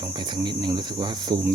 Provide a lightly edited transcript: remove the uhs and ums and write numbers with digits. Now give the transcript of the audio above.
ลงไปสักนิดหนึ่งรู้สึกว่าซูม